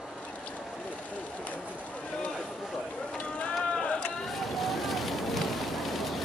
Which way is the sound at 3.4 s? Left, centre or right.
Left.